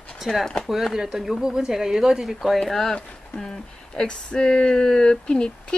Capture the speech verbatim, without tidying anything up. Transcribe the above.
제가 아까 보여드렸던 이 부분 제가 읽어드릴 거예요. 음, 엑스피니티.